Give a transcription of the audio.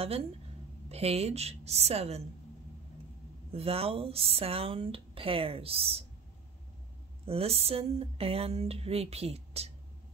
11, page 7. Vowel sound pairs. Listen and repeat.